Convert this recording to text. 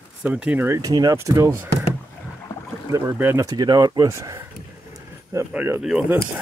17 or 18 obstacles that were bad enough to get out with. Yep, I gotta deal with this.